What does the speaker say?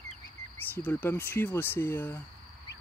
S'ils veulent pas me suivre, c'est...